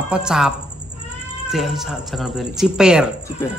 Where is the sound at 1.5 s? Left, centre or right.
Centre.